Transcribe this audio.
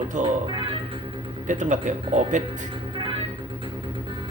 더 됐던 것 같아요. 오베트.